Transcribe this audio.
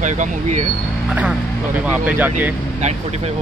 का मूवी है। अभी वहाँ पे जाके 9:45।